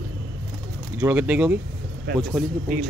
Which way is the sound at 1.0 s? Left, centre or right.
Centre.